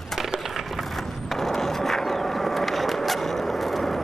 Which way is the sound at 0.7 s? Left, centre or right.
Centre.